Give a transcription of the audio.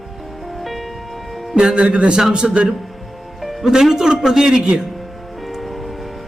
ഞാൻ നിനക്ക് ദശാംശം തരും. അപ്പൊ ദൈവത്തോട് പ്രതികരിക്കുക.